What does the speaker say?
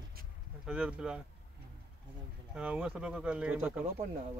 हजरत बिलाल। हाँ, वो सब लोग कर लेंगे। तो करो पर ना।